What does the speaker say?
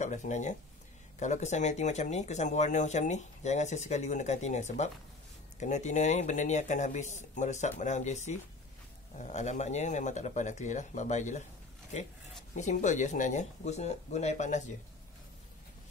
Dah sebenarnya. Kalau kesan melting macam ni, kesan berwarna macam ni, jangan sesekali gunakan thinner sebab kena thinner ni, benda ni akan habis meresap dalam jersey. Alamatnya memang tak dapat nak clear lah. Bye-bye je lah. Okay. Ni simple je sebenarnya. Guna air panas je.